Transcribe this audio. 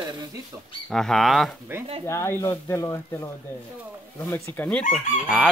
Ajá. ¿Ve? Ya, y los de los mexicanitos. Ah,